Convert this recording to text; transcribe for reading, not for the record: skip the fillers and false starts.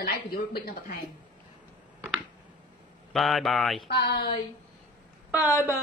ឡៃពន្យល់ប៊ិចនឹងបន្ថែម។ Bye bye. Bye bye.